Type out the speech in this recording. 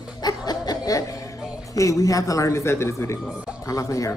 Hey, we have to learn this after this video. I lost my hair.